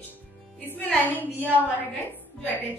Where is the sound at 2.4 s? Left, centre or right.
Left.